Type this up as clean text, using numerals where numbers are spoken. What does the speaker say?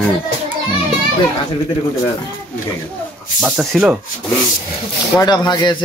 বাচ্চা ছিল? কয়টা ভাগে আছে?